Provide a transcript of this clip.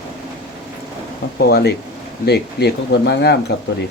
เพราะว่าเลขของเพิ่นมางามครับตัวนี้